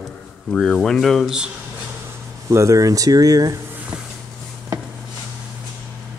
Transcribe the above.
Rear windows, leather interior.